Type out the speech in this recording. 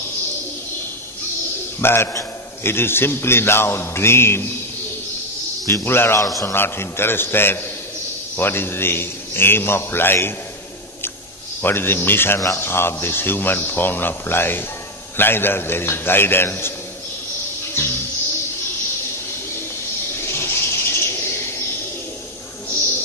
But it is simply now dream. People are also not interested what is the aim of life, what is the mission of this human form of life, neither there is guidance.